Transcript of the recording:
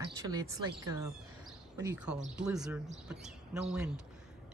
Actually, it's like a, what do you call it, blizzard, but no wind.